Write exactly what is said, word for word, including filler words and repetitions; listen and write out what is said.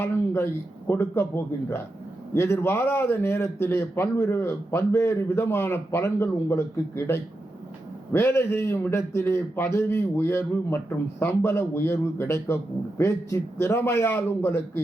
பலன்களை கொடுக்க போகின்றார். எதிர்பாராத நேரத்திலே பல்வேறு பல்வேறு விதமான பலன்கள் உங்களுக்கு கிடைக்கும். வேலை செய்யும் இடத்திலே பதவி உயர்வு மற்றும் சம்பள உயர்வு கிடைக்கக்கூடும். பேச்சு திறமையால் உங்களுக்கு.